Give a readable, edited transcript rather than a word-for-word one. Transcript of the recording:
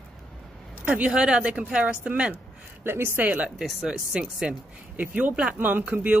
Have you heard how they compare us to men? Let me say it like this so it sinks in. If your black mum can be a